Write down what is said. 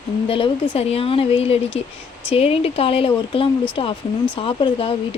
அந்த அளவுக்கு சரியான வெயில் அடிக்கி. சரின்ட்டு காலையில் ஒர்க்கெல்லாம் முடிச்சுட்டு ஆஃப்டர்நூன் சாப்பிட்றதுக்காக வீட்டுக்கு.